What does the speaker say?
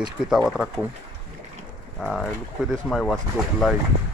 Pita watra kon. Luku pe den sma e wasi doti lai.